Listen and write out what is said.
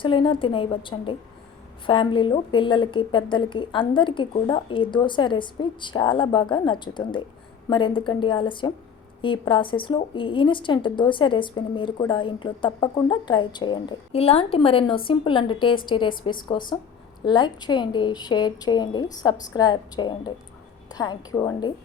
దోశలైనా తినేయవచ్చండి. ఫ్యామిలీలో పిల్లలకి, పెద్దలకి అందరికీ కూడా ఈ దోశ రెసిపీ చాలా బాగా నచ్చుతుంది. మరి ఎందుకండి ఆలస్యం? ఈ ప్రాసెస్లో ఈ ఇన్స్టెంట్ దోశ రెసిపీని మీరు కూడా ఇంట్లో తప్పకుండా ట్రై చేయండి. ఇలాంటి మరెన్నో simple and tasty recipes కోసం లైక్ చేయండి, షేర్ చేయండి, సబ్స్క్రైబ్ చేయండి. Thank you అండి.